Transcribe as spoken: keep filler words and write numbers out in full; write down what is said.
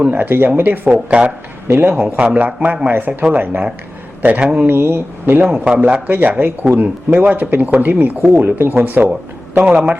คุณอาจจะยังไม่ได้โฟกัสในเรื่องของความรักมากมายสักเท่าไหร่นัก แต่ทั้งนี้ในเรื่องของความรักก็อยากให้คุณไม่ว่าจะเป็นคนที่มีคู่หรือเป็นคนโสด ต้องระมัด